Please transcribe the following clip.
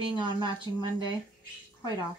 On Matching Monday quite often.